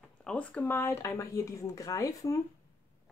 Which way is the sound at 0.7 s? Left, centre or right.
Left.